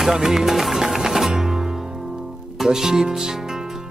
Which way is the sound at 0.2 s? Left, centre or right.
Centre.